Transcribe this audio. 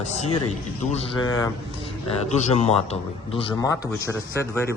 Сірий і дуже матовий. Дуже матовий, через це двері.